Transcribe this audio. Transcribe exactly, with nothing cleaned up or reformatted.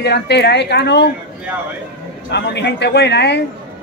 Delantera, ¿eh, Cano? Vamos, mi gente buena, ¿eh?